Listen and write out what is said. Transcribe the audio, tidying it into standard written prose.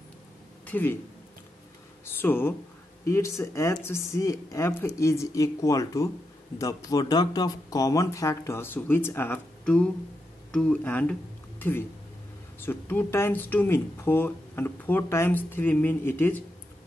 3. So its HCF is equal to the product of common factors, which are 2, 2 and 3. So 2 times 2 mean 4 and 4 times 3 mean it is